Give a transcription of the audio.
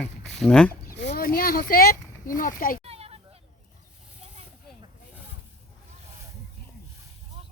না। ও নিয়া হসে ইনত।